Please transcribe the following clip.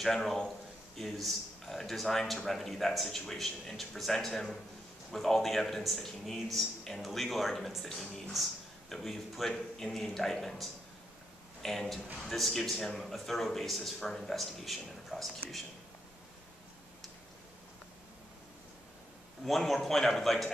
General is designed to remedy that situation and to present him with all the evidence that he needs and the legal arguments that he needs that we have put in the indictment. And this gives him a thorough basis for an investigation and a prosecution. One more point I would like to